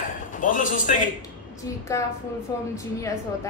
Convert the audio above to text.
बहुत लोग सोचते हैं कि जी का full form genius होता।